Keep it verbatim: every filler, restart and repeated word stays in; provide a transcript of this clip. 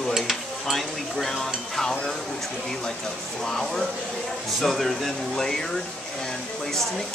A finely ground powder, which would be like a flour. So they're then layered and placed in a